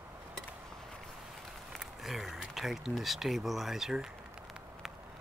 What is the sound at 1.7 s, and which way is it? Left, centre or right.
Speech, centre.